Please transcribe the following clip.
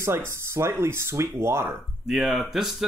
It's like slightly sweet water. Yeah, this